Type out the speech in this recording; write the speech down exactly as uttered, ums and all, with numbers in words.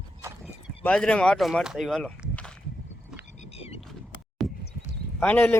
બાજરામાં આટો મારતા આવ્યો. હાલો, ફાઇનલી.